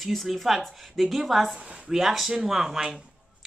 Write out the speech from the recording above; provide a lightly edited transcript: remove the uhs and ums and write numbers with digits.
In fact, they gave us reaction one.